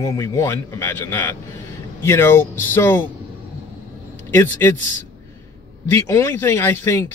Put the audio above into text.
When we won. Imagine that. You know, so it's the only thing I think